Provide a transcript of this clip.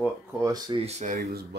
Corsi said he was.